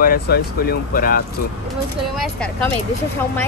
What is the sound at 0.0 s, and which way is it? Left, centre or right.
Speech, left.